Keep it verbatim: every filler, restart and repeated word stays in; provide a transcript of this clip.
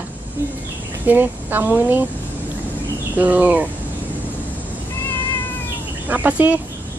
Sini, kamu ini. Tuh. Apa sih?